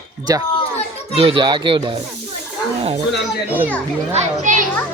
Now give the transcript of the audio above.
જા, જો જા, કેવો ડાયો. શું નામ છે? અરે, વિડીયો ના આવે.